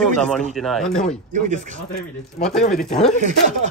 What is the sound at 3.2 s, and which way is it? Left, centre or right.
Speech, centre.